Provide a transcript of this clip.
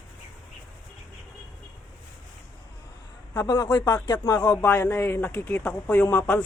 Habang ako'y paakyat mga kababayan ay nakikita ko po yung mga